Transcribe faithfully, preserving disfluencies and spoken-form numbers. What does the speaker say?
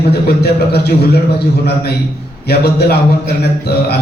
मध्ये कोणत्याही प्रकारची हुल्लडबाजी होणार नाही याबद्दल आवाहन करण्यात अ, आलं.